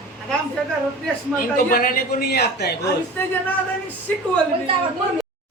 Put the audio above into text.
आणि आमच्या घरात रेशमा इनको बनाने को नहीं आता है बस. आणि त्याच्या नादाने शिकवल मी. म्हणून.